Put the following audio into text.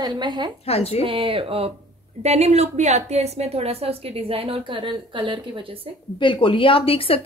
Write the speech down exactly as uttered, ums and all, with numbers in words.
में है, हाँ जी, इसमें डेनिम लुक भी आती है इसमें थोड़ा सा उसकी डिजाइन और कलर कलर की वजह से। बिल्कुल, ये आप देख सकते।